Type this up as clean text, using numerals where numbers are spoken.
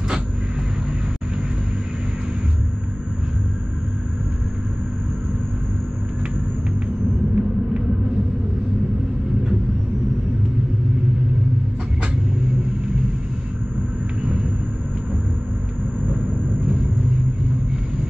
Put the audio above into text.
(no speech)